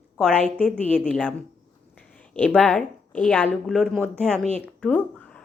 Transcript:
কড়াইতে দিয়ে দিলাম। এবার এই আলুগুলোর মধ্যে আমি একটু